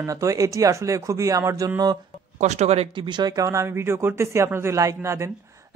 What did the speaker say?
না। তো এটি আসলে খুবই আমার জন্য কষ্টকর একটি বিষয়, কারণ আমি ভিডিও করতেছি, আপনারা যদি লাইক না দেন।